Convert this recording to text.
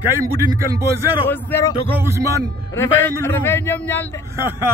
Ka i mbudin kan bo zéro. Bo zéro. Toko Ousmane Mbayang Loum. Refe ñoom ñaal de.